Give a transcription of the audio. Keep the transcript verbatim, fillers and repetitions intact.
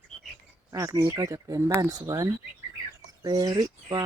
ภาคนี้ก็จะเป็นบ้านสวน เฟริฟา